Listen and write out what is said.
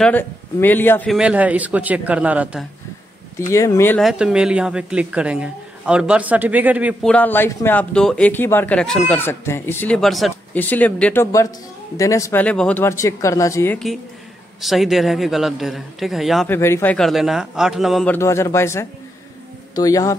Mail या female है इसको चेक करना रहता है। तो ये मेल है तो मेल यहाँ पे क्लिक करेंगे। और बर्थ सर्टिफिकेट भी पूरा लाइफ में आप दो एक ही बार करेक्शन कर सकते हैं, इसीलिए date of birth देने से पहले बहुत बार चेक करना चाहिए कि सही दे रहे हैं कि गलत दे रहे हैं, ठीक है। यहाँ पे वेरीफाई कर लेना है। 8 नवंबर 2022 है तो यहाँ।